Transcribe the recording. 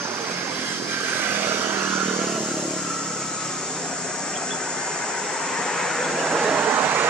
(no speech)